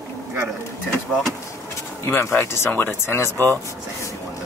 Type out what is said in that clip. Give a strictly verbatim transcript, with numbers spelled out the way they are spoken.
You got a tennis ball? You been practicing with a tennis ball? It's a heavy one though.